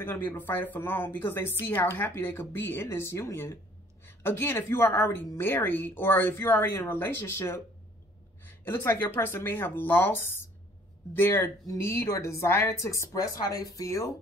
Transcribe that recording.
They're going to be able to fight it for long because they see how happy they could be in this union. Again, if you are already married or if you're already in a relationship, it looks like your person may have lost their need or desire to express how they feel.